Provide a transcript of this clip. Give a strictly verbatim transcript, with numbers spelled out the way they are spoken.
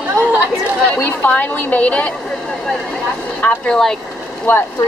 We finally made it after like, what, three